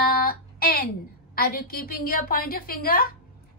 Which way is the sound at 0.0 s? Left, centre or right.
Left.